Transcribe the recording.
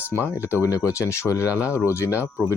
মা, এটাতে অভিনয় করেছেন সোহেল রানা, রোজিনা, প্রবীণ।